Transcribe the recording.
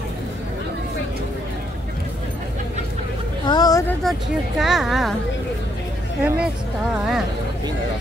Wb tuaj tsis kab, Hermes store.